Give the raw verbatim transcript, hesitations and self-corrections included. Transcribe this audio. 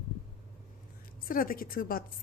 Sıradaki tığ battısı.